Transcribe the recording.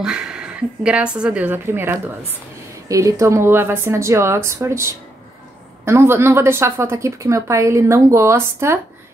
Graças a Deus, a primeira dose. Ele tomou a vacina de Oxford. Eu não vou deixar a foto aqui porque meu pai, ele não gosta.